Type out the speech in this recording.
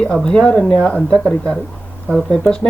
ಅಭಯಾರಣ್ಯ ಅಂತ ಕರೀತಾರೆ. ನಾಲ್ಕನೇ ಪ್ರಶ್ನೆ.